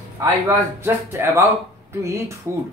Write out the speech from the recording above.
I was just about to eat food.